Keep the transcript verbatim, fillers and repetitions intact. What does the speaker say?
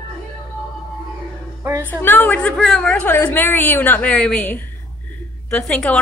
Or is that No, it's the Bruno Mars one. It was Marry You, not Marry Me. The Think I Want.